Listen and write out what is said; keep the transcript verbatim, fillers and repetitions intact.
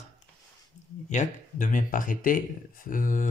ياك؟ De même parité.